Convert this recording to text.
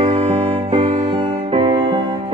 (no speech)